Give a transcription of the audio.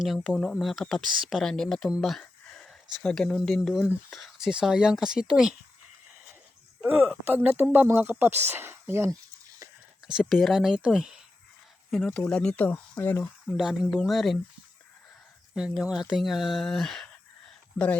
Yung puno, mga kapaps, para hindi matumba. Saka ganun din doon. Kasi sayang kasi ito eh. Pag natumba, mga kapaps. Ayan. Kasi pera na ito eh. Tulad nito. Ayan oh, ang daming bunga rin. Yan yung ating variety.